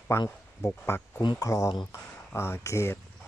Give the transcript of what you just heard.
ปกปักคุ้มครอง เขต